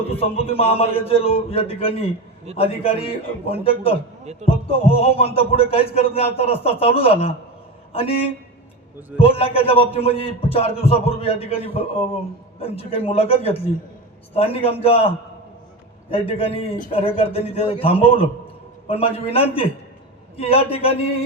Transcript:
समृद्धी महामार्गाचे लोक या ठिकाणी अधिकारी, कॉन्ट्रॅक्टर फक्त हो हो म्हणता, पुढे काहीच करत नाही. आता रस्ता चालू झाला आणि टोल नाक्याच्या बाबतीमध्ये 4 दिवसापूर्वी या ठिकाणी त्यांची काही मुलाखत घेतली. स्थानिक आमच्या या ठिकाणी कार्यकर्त्यांनी ते थांबवलं. पण माझी विनंती आहे की या ठिकाणी.